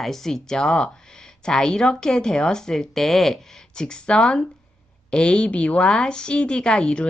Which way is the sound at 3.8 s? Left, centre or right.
Centre.